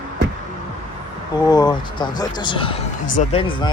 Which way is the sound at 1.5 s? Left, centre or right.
Centre.